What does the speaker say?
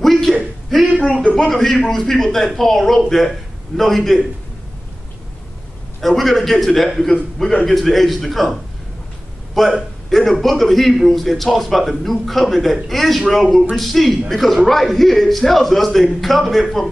We can the book of Hebrews, people think Paul wrote that. No, he didn't. And we're going to get to that because we're going to get to the ages to come. But in the book of Hebrews, it talks about the new covenant that Israel will receive. Because right here it tells us the covenant from